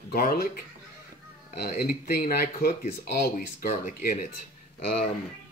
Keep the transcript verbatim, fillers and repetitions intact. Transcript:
Garlic. Uh, anything I cook is always garlic in it. Um,